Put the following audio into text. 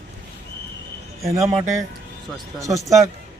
એના માટે સ્વચ્છતા.